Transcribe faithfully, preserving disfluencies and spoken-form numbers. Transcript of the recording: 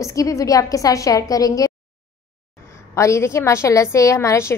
उसकी भी वीडियो आपके साथ शेयर करेंगे। और ये देखिए माशाल्लाह से हमारा।